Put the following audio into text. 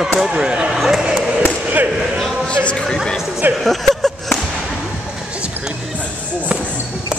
Appropriate. She's creepy. She's creepy.